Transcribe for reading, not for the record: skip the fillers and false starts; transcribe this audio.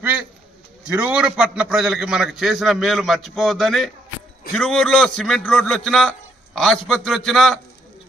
తిరువూరు పట్టణ ప్రజలకి మనకు చేసిన మేలు మర్చిపోవద్దని, తిరువూరులో సిమెంట్ రోడ్లు వచ్చినా, ఆసుపత్రి వచ్చినా,